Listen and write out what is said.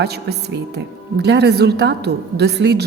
Освіти. Для результату дослідження.